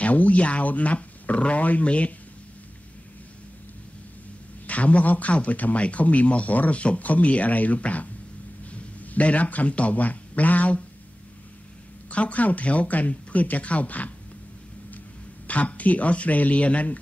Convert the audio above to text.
ถวยาวนับร้อยเมตร ถามว่าเขาเข้าไปทำไมเขามีมหรสพเขามีอะไรหรือเปล่า ได้รับคำตอบว่าเปล่า เขาเข้าแถวกันเพื่อจะเข้าผับ ผับที่ออสเตรเลียนั้น